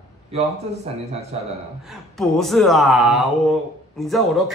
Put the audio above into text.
有啊，这是闪电下单啊。不是啦，你知道我都。